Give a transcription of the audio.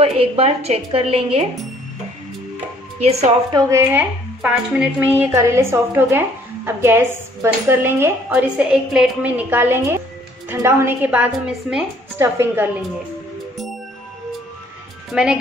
एक बार चेक कर लेंगे। ये सॉफ्ट हो गए हैं, 5 मिनट में ही ये करेले सॉफ्ट हो गए। अब गैस बंद कर लेंगे और इसे एक प्लेट में निकाल लेंगे। ठंडा होने के बाद हम इसमें स्टफिंग कर लेंगे। मैंने